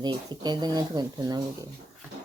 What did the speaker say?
Chicken ഇതിങ്ങനെ തിന്നാൻ കൂടിയോ.